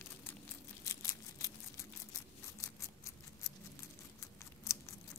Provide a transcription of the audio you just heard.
(no speech)